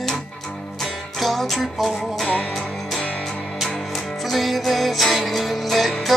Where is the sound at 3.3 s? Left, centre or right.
Centre.